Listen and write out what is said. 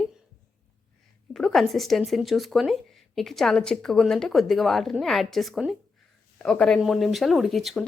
ఇప్పుడు కన్సిస్టెన్సీని చూసుకొని మీకు చాలా చిక్కగా ఉందంటే కొద్దిగా వాటర్ని యాడ్ చేసుకొని ఒక 2-3 నిమిషాలు ఉడికించుకుంటే.